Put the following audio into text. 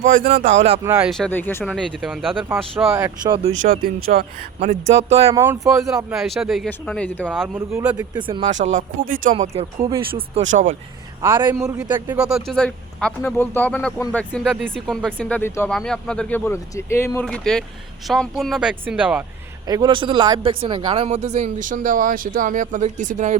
প্রয়োজন হয় তাহলে আপনারা এসে দেখে শুনে নিয়ে যেতে পারেন। যাদের 500, 100, 200, 300 মানে যত অ্যামাউন্ট প্রয়োজন আপনারা এসে দেখে শুনে নিয়ে যেতে পারেন। আর মুরগিগুলো দেখতেছেন মাশাআল্লাহ খুবই চমৎকার, খুবই সুস্থ সবল। আর এই মুরগিতে একটি কথা হচ্ছে যে আপনি বলতে হবে না কোন ভ্যাকসিনটা দিছি কোন ভ্যাকসিনটা দিতে হবে, আমি আপনাদেরকে বলে দিচ্ছি এই মুরগিতে সম্পূর্ণ ভ্যাকসিন দেওয়া। এগুলো শুধু লাইভ ভ্যাকসিন নয়, গানের মধ্যে যে ইঞ্জেকশন দেওয়া হয় সেটা আমি আপনাদের কিছুদিন আগে।